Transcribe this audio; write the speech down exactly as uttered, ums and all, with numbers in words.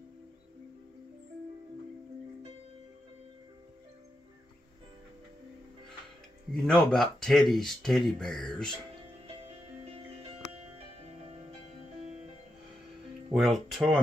You know about Teddy's teddy bears. Well, Toy